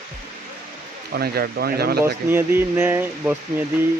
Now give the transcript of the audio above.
অনেক গার্ড, অনেক ঝামেলা থাকে। বস নিয়ে দি নেয়, বস নিয়ে দি।